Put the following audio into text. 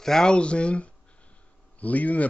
1,000 leading the